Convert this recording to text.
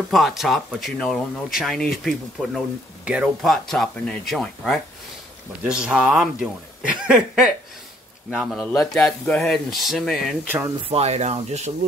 Pot top, but you know, don't no Chinese people put no ghetto pot top in their joint, right? But this is how I'm doing it. Now I'm going to let that go ahead and simmer in, turn the fire down just a little.